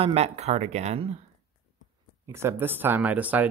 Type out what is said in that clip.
I Metcard again, except this time I decided